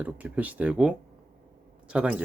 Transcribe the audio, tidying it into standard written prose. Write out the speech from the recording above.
이렇게 표시되고 차단기.